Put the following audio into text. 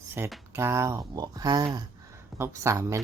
เศษ9บวก5ลบ3ไม่